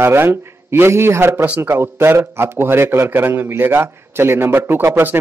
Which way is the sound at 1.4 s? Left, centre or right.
Right.